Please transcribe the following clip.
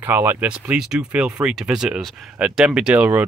Car like this, please do feel free to visit us at Denby Dale Road,